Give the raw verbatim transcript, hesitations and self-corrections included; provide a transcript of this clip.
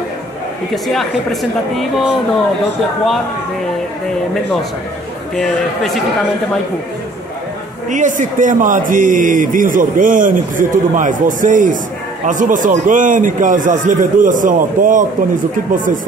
E que seja representativo do, do terroir de, de Mendoza, que é especificamente Maipú. E esse tema de vinhos orgânicos e tudo mais, vocês, as uvas são orgânicas, as leveduras são autóctones, o que que vocês